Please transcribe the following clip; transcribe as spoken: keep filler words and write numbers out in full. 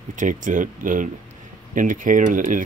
We take the, the indicator that